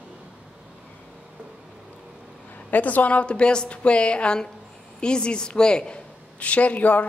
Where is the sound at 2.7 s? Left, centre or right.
Left.